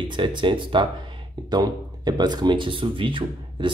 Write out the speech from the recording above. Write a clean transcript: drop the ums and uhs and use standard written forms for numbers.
700, tá? Então é basicamente esse o vídeo.